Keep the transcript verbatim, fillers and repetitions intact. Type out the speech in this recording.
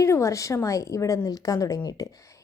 ഏഴ് വർഷമായി ഇവിടെ നിൽക്കാൻ തുടങ്ങിയിട്ട്.